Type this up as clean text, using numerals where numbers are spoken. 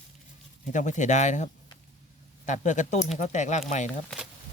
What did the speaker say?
ไม่ต้องไปเสียดายนะครับ ตัดเพื่อกระตุ้นให้เขาแตกรากใหม่นะครับ